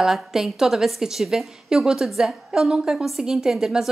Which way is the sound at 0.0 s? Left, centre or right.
Centre.